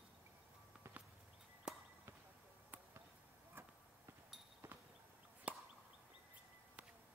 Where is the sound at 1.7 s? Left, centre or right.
Centre.